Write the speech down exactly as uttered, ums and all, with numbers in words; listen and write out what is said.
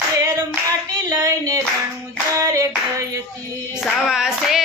Share માટી લઈને રણુજારે ગઈ હતી. સવા.